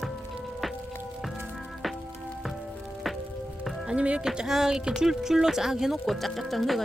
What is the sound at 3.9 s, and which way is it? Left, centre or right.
Music, centre.